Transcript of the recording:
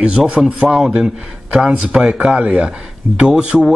is often found in Transbaikalia. Those who